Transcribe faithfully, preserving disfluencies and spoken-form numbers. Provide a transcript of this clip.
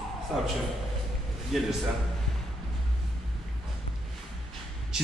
Sarp'cığım gelirsen.